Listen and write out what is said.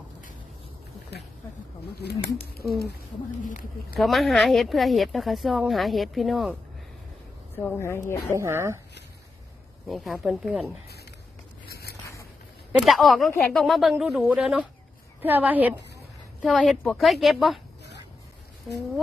เขามาหาเห็ดเพื่อเห็ดนะคะซองหาเห็ดพี่น้อง ซองหาเห็ดไปหา นี่ค่ะเพื่อนๆ เป็นแต่ออกน้องแขกต้องมาเบิ่งดูๆเด้อเนาะ เทื่อว่าเห็ดปวกเคยเก็บบ่ โอ้